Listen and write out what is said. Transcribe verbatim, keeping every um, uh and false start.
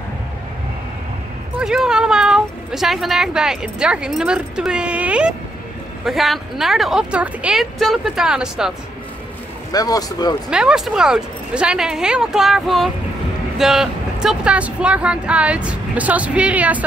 Bonjour allemaal. We zijn vandaag bij dag nummer twee. We gaan naar de optocht in Tulpentanenstad. Met worstenbrood. Met worstenbrood. We zijn er helemaal klaar voor. De Tulpentaanse vlag hangt uit. Mijn Sansevieria staat.